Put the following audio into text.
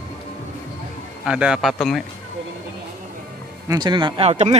Ada patung nih. Sini nah. Ikam nih.